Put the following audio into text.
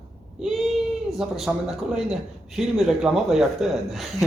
I zapraszamy na kolejne filmy reklamowe jak ten.